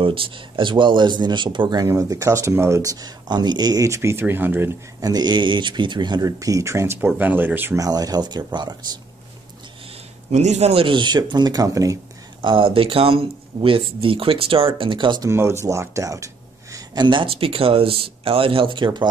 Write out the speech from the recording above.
Modes, as well as the initial programming of the custom modes on the AHP300 and the AHP300P transport ventilators from Allied Healthcare Products. When these ventilators are shipped from the company, they come with the quick start and the custom modes locked out. And that's because Allied Healthcare